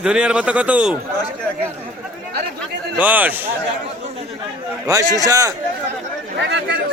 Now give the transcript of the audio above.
ধনিয়ার পাতা কত? 10। ভাই শুষা।